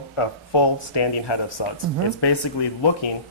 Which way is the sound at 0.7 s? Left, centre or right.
Left.